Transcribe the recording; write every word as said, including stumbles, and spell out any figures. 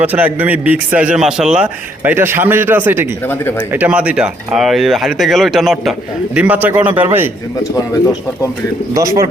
পাচ্ছেন একদমই বিগ সাইজের মাশাল্লাহ। ভাই, এটা সামনে যেটা আছে এটা কি? এটা মাদিটা ভাই। এটা মাদিটা, আর এই হাড়িতে গেল এটা নটটা। ডিম বাচ্চা করানো পেয়ার ভাই? ডিম বাচ্চা করানো ভাই, দশ পর কমপ্লিট। দশ পর।